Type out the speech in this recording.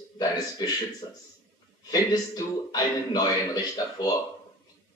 Deines Beschützers findest du einen neuen Richter vor.